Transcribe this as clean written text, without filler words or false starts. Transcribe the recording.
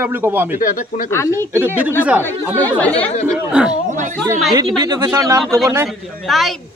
বুলি ক'ব আমি। এইটো এটেক কোনে কৰিছে? এইটো beat officer. Beat officer নাম ক'বনে? তাই।